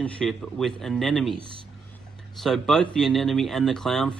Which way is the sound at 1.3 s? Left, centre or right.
Centre.